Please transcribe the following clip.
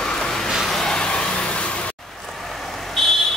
(no speech)